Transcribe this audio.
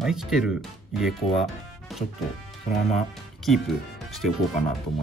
生きてる家子はちょっとそのままキープしておこうかなと思います。